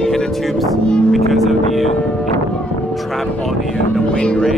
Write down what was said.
Headed tubes because of the trap all the wind, right?